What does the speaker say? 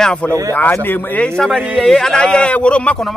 A fɔla o de, ne sabari, Ala ye woro makɔnɔ.